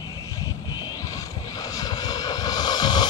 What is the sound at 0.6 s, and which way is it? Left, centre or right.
Vehicle, centre.